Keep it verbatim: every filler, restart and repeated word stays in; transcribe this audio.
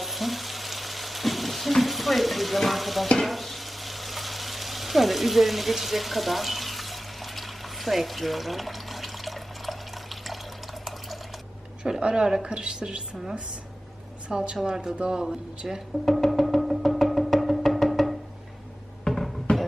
Şimdi su ekleyeceğim arkadaşlar. Şöyle üzerine geçecek kadar su ekliyorum. Şöyle ara ara karıştırırsanız salçalar da dağılır iyice.